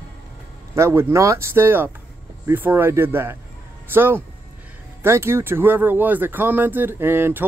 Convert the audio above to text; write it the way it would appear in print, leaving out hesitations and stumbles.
That would not stay up before I did that. So, thank you to whoever it was that commented and told